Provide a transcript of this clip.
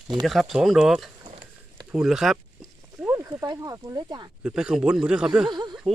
นี่นะครับ สองดอก พู้นแล้วครับ พู้น ขึ้นไปฮอดพู้นเลยจ้ะ ขึ้นไปข้างบนพู้นเด้อครับเด้อ พู